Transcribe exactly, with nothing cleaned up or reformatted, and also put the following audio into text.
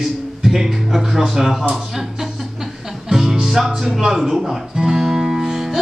Pick across her heartstrings. She sucked and blowed all night.